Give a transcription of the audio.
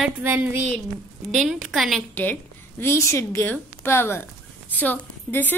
But when we didn't connect it, we should give power. So this